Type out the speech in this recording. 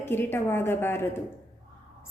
ಕಿರೀಟವಾಗಬಾರದು.